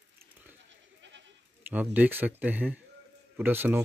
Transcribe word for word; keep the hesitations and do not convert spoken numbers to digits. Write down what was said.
आप देख सकते हैं पूरा स्नो।